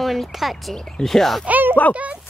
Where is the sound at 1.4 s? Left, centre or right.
Right.